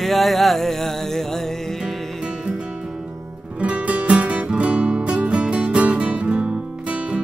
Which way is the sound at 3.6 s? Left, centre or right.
Right.